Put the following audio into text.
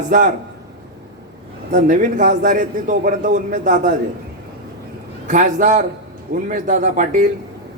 खासदार, आता नवीन खासदार येत नाही तोपर्यंत उन्मेष दादाच आहेत. खासदार उन्मेष दादा पाटील.